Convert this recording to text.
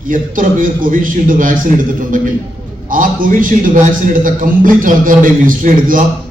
എത്ര പേർ Covishield vaccine എടുത്തിട്ടുണ്ടെങ്കിൽ ആ കോവിഷീൽഡ് വാക്സിൻ എടുത്ത കംപ്ലീറ്റ് ആൾക്കാരുടെയും ഹിസ്റ്ററി എടുക്കുക.